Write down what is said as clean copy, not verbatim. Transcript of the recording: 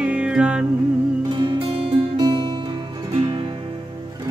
รันดร์